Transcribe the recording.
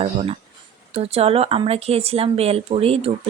পারবো না। তো চলো, আমরা খেয়েছিলাম বেলপুরি 2।